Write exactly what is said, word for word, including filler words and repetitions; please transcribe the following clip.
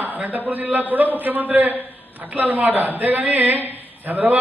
అనంతపురం జిల్లాకు కూడా ముఖ్యమంత్రి అట్లా అన్నమాట. అంతేగాని చంద్రబాబు.